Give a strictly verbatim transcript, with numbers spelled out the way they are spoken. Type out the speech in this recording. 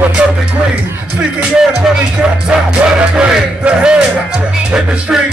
A third degree, sneaky ass money can't top. What a green. The head in the street.